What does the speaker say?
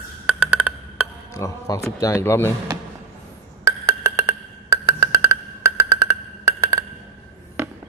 ฟังสุดใจอีกรอบหนึ่ง